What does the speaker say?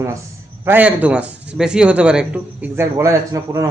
মাস, প্রায় 1-2 মাস বেশি হতে পারে, একটু এক্স্যাক্ট বলা যাচ্ছে না, পুরনো।